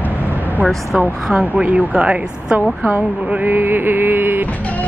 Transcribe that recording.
We're so hungry, you guys. So hungry.